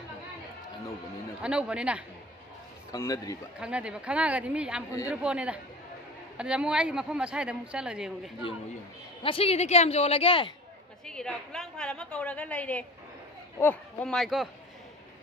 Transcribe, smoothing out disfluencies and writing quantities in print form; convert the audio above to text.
ꯑꯅꯧꯕꯅꯤꯅ꯫ ꯑꯅꯧꯕꯅꯤꯅ꯫ ꯈꯪꯅꯗ꯭ꯔꯤꯕ꯫ ꯈꯪꯅꯗ꯭ꯔꯤꯕ꯫ ꯈꯪꯉꯒꯗꯤ ꯃꯤ ꯌꯥꯝ ꯄꯨꯟꯗ꯭ꯔꯤ ꯄꯣꯠꯅꯤꯗ꯫ ꯑꯗꯨꯗ ꯑꯃꯨꯛ ꯑꯩꯒꯤ ꯃꯐꯝ ꯑꯁ꯭ꯋꯥꯏꯗ ꯑꯃꯨꯛ ꯆꯠꯂꯒ ꯌꯦꯡꯉꯨꯒꯦ꯫ ꯌꯦꯡꯉꯨ, ꯌꯦꯡꯉꯨ꯫ ꯉꯁꯤꯒꯤꯗꯤ ꯀꯌꯥꯝ ꯌꯣꯜꯂꯒꯦ? ꯉꯁꯤꯒꯤꯔꯣ? ꯈꯨꯂꯥꯡ ꯐꯥꯜ ꯑꯃ ꯀꯧꯔꯒ ꯂꯩꯔꯦ꯫ ꯑꯣ, my God.